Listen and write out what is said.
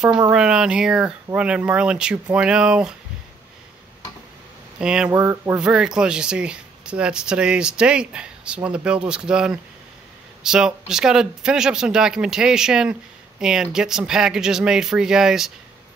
Firmware running on here, running Marlin 2.0, and we're very close. You see, so that's today's date. So when the build was done. So just got to finish up some documentation and get some packages made for you guys.